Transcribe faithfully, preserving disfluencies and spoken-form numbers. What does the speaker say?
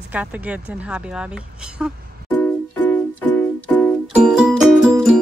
Got the goods in Hobby Lobby.